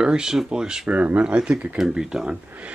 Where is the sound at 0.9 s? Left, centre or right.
Right.